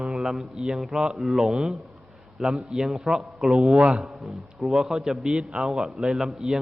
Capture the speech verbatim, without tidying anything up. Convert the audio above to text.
ลำเอียงเพราะหลง ลำเอียงเพราะกลัว กลัวเขาจะบีดเอาก็เลยลำเอียง